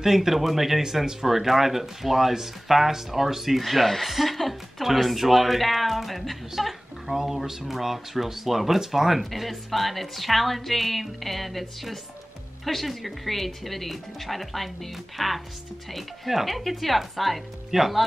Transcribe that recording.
Think that it wouldn't make any sense for a guy that flies fast RC jets to enjoy slow down and just crawl over some rocks real slow. But it's fun. It is fun. It's challenging, and it's just pushes your creativity to try to find new paths to take. Yeah. And it gets you outside. Yeah. I love